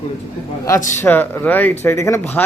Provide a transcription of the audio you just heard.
আচ্ছা, right right. এখানে ভাই।